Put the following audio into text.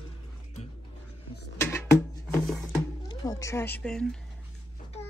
Little trash bin.